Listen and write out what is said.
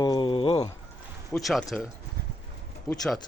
Oo, bu çatı, bu çatı.